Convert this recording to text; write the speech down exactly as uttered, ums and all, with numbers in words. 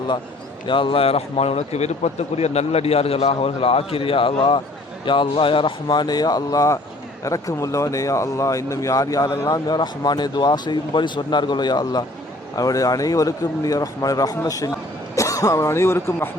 அல்லாஹ். யா அல்லாஹ், யா ரஹ்மான், உனக்கு விருப்பத்துக்குரிய நல்லடியார்களாக அவர்கள் ஆக்கிறியா அல்லாஹ். யா அல்லாஹ், யா ரஹ்மானே, யா அல்லாஹ், இரக்கமுள்ளவனே யா அல்லாஹ், இன்னும் யார் யாரெல்லாம் யா ரஹ்மானே துஆ செய்யும்படி சொன்னார்களோ யா அல்லாஹ், அவருடைய அனைவருக்கும் நீ யா ரஹ்மான் ரஹ்ம செஞ்சு அவர் அனைவருக்கும்.